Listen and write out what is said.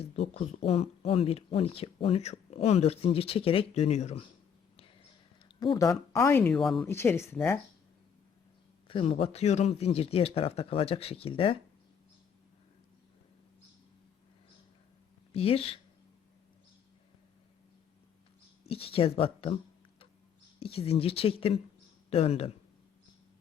9, 10, 11, 12, 13, 14 zincir çekerek dönüyorum. Buradan aynı yuvanın içerisine tığımı batıyorum. Zincir diğer tarafta kalacak şekilde. 1, 2 kez battım. 2 zincir çektim, döndüm.